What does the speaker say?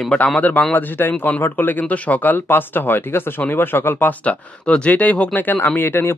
But আমাদের Bangladeshi time convert করলে কিন্তু সকাল 5টা হয়, ঠিক আছে, শনিবার সকাল 5টা। তো যেটাই হোক না কেন আমি এটা নিয়ে